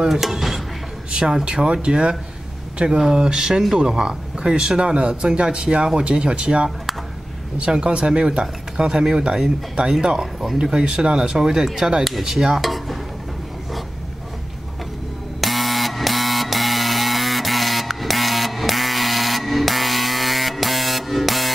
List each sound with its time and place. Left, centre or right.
0.1 s speech: centre
12.0 s dishes: centre
15.4 s printer: centre